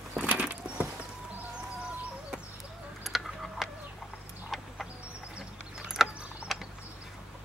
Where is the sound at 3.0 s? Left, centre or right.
Centre.